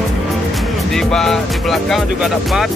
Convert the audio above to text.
Di belakang juga dapat.